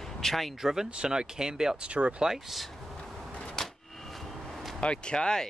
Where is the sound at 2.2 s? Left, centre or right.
Centre.